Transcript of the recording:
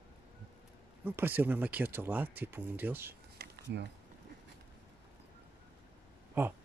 Não pareceu mesmo aqui ao teu lado, tipo um deles? Não. Ó.